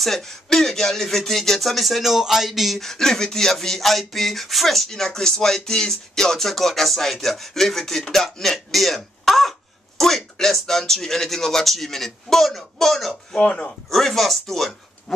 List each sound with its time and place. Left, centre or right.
0.0 s speech: centre
13.5 s speech: left
13.8 s speech: centre